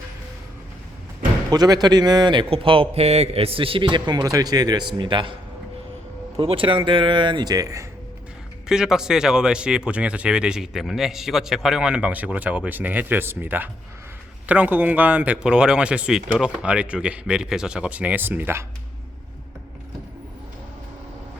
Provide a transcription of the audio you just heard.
보조 배터리는 에코파워팩 S12 제품으로 설치해 드렸습니다. 볼보 차량들은 이제 퓨즈박스에 작업할 시 보증에서 제외되시기 때문에 시거잭 활용하는 방식으로 작업을 진행해 드렸습니다. 트렁크 공간 100% 활용하실 수 있도록 아래쪽에 매립해서 작업 진행했습니다.